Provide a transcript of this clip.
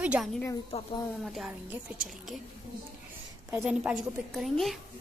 अभी जानी नहीं, अभी पापा मम्मा तैयार होंगे फिर चलेंगे। पहले तो पाजी को पिक करेंगे।